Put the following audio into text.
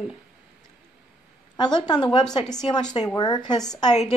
I looked on the website to see how much they were because I